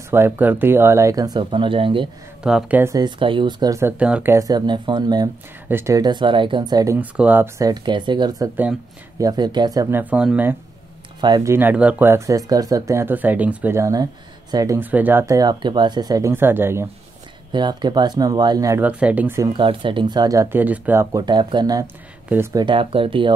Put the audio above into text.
Swipe करते ही all icons open हो जाएंगे। तो आप कैसे इसका यूज़ कर सकते हैं और कैसे अपने फ़ोन में स्टेटस और आइकन सेटिंग्स को आप सेट कैसे कर सकते हैं या फिर कैसे अपने फ़ोन में 5G network को एक्सेस कर सकते हैं। तो सेटिंग्स पे जाना है। सेटिंग्स पे जाते ही आपके पास ये सेटिंग्स आ जाएगी। फिर आपके पास में mobile network setting, SIM card settings आ जाती है, जिस पे आपको टैप करना है। फिर इस पर टैप करती है।